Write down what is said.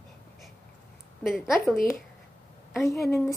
But luckily, I had in the